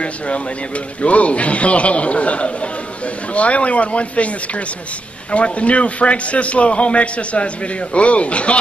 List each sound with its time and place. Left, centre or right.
1.0 s a man's voice: left
5.3 s a man's voice: left